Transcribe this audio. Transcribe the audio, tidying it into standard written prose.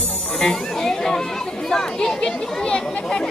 Git git git.